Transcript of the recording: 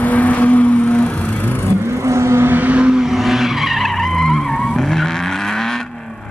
(no speech)